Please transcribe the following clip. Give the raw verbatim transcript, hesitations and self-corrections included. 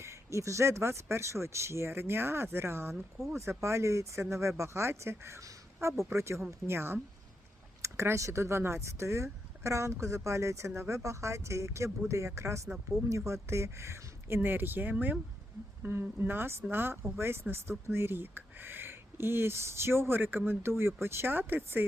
І вже двадцять першого червня зранку запалюється нове багаття або протягом дня, краще до дванадцятої ранку запалюється нове багаття, яке буде якраз наповнювати енергіями нас на увесь наступний рік. І з чого рекомендую почати цей